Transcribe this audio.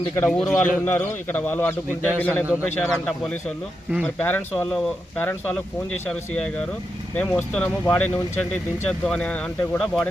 ఇక్కడ ఊరు వాళ్ళు ఉన్నారు. ఇక్కడ వాళ్ళు అడ్డుకుంటే వీళ్ళని దొబ్బేశారంట పోలీసు వాళ్ళు. మరి పేరెంట్స్ వాళ్ళకు ఫోన్ చేశారు సిఐ గారు, మేము వస్తున్నాము, బాడీని ఉంచండి, దించొద్దు అని అంటే కూడా బాడీ.